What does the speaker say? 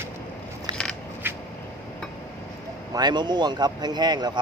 ไม้มะม่วงครับแห้งๆแล้วครับ